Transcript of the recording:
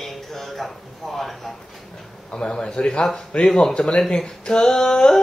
งเธอกับคุณพ่อนะครับ เอาใหม่เอาใหม่สวัสดีครับ วันนี้ผมจะมาเล่นเพลงเธอ